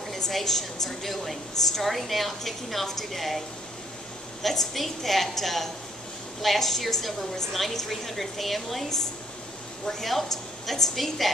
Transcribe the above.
Organizations are doing, starting out, kicking off today. Let's beat that. Last year's number was 9,300 families were helped. Let's beat that.